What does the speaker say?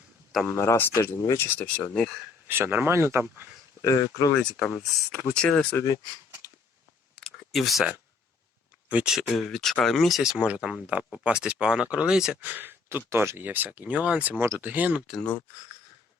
Там раз в тиждень вичистив, все, у них все нормально там, кролиці там злучили собі. І все. Відчекали місяць, може там, да, попастись погана кролиця. Тут теж є всякі нюанси, можуть гинути, ну.